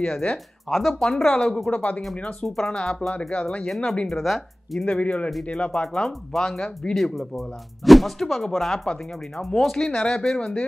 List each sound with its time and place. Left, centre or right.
0.7 s speech: centre
1.3 s speech: centre
2.4 s speech: centre
3.6 s speech: centre
4.8 s speech: centre
5.7 s speech: centre
9.4 s speech: left
9.8 s speech: centre